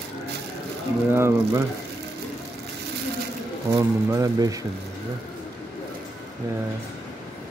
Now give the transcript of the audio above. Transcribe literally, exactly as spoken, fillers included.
Beyaz Baba on numara beş yıldızlı. Ya.